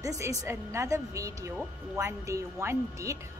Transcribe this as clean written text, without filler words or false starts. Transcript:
This is another video, one day one deed,